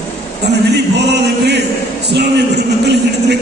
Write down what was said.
அந்த நிதி போதாது என்று இஸ்லாமிய பெருமக்கள் இந்த இடத்திலே.